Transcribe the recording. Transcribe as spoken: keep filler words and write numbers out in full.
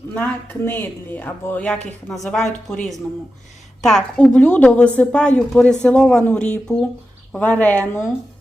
На книдлі, або як їх називають по-різному. Так, у блюдо висипаю пересиловану ріпу, варену.